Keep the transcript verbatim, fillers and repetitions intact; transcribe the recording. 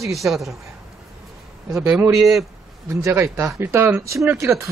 시작하더라고요. 그래서 메모리에 문제가 있다. 일단 십육 기가 두